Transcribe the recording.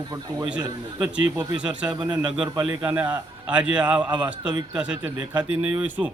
પડતું હોય છે. તો ચીફ ઓફિસર સાહેબ અને નગરપાલિકાને આજે આ વાસ્તવિકતા છે તે દેખાતી નહીં હોય શું?